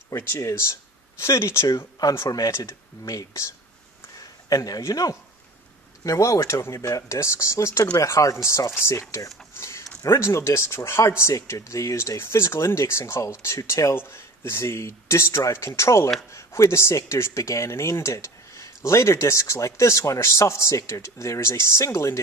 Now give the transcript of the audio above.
Which is 32 unformatted megs. And now you know. Now while we're talking about disks, let's talk about hard and soft sector. Original disks were hard sectored. They used a physical indexing hole to tell the disk drive controller where the sectors began and ended. Later disks like this one are soft sectored. There is a single